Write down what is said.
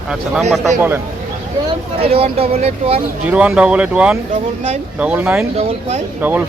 আচ্ছা, নাম্বারটা বলেন। 01881 01881 99 99 55। Double.